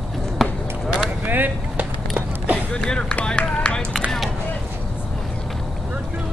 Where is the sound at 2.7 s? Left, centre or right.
Centre.